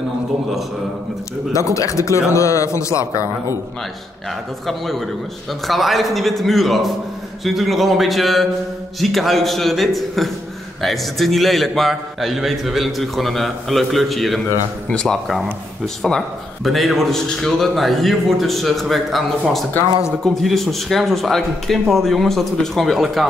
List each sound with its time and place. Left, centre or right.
1.5 s speech: left
4.6 s a man's voice: centre
20.2 s a man's voice: centre